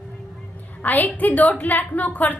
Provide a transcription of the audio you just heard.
આ 1થી 1.5 લાખનો ખર્ચ.